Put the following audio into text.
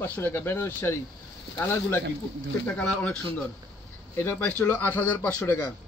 500 টাকা বেনারসি শাড়ি। কালারগুলা কি, প্রত্যেকটা কালার অনেক সুন্দর। এটার প্রাইস হলো 8500 টাকা।